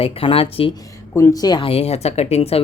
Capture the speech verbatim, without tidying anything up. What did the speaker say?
खणाची कुंची आहे, ह्याचा कटिंगचा.